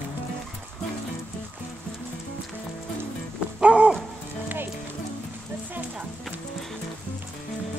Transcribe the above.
Hey, Princessa.